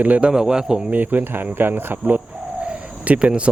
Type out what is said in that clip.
เลยต้องบอกว่าผมมีพื้นฐานการขับรถ ที่เป็น